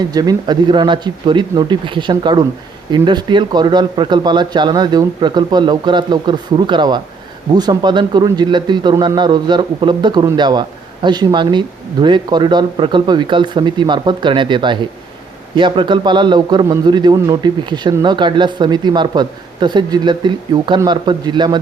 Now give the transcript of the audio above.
जमीन अधिग्रहणाची त्वरित नोटिफिकेशन काढून इंडस्ट्रीयल कॉरिडॉर प्रकल्पाला चालना देऊन प्रकल्प लवकरात लवकर सुरू करावा, भूसंपादन करून जिल्ह्यातील तरुणांना रोजगार उपलब्ध करून द्यावा, अशी मागणी धुळे कॉरिडॉर प्रकल्प विकास समितीमार्फत करण्यात येत आहे. या प्रकल्पाला लवकर मंजुरी देऊन नोटिफिकेशन न काढल्यास समितीमार्फत तसेच जिल्ह्यातील युवकांमार्फत जिल्ह्यामध्ये.